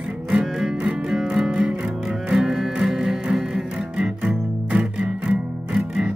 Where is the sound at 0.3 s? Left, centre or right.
Centre.